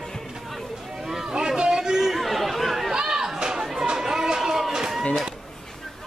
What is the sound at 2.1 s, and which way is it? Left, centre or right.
Chatter, centre.